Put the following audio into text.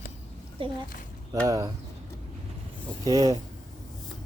ตึงแล้ว โอเค